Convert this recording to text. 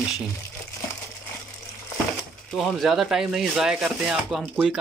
Machine. तो हम ज़्यादा टाइम नहीं ज़ाया करते हैं, आपको हम क्विक।